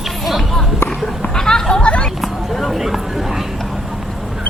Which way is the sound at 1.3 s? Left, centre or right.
Centre.